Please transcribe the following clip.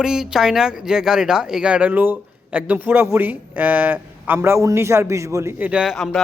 China যে গাড়িটা, এই গাড়িটা হলো একদম পুরোপুরি আমরা 19 আর 20 বলি। এটা আমরা।